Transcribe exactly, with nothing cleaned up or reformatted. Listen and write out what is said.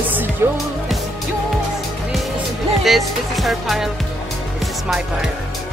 This, this is her pile. This is my pile.